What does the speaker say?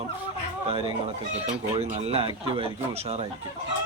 കാര്യങ്ങളൊക്കെ കിട്ടും. കോഴി നല്ല ആക്റ്റീവായിരിക്കും, ഉഷാറായിരിക്കും.